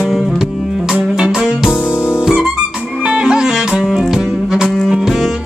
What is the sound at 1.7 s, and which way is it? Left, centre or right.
Music, left.